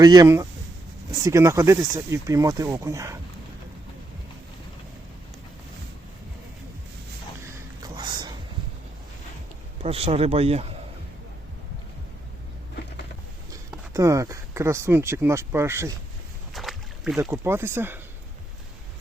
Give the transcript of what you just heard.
Приємно стільки знаходитися і впіймати окуня. Клас. Перша риба є. Так, красунчик наш перший. Іде купатися.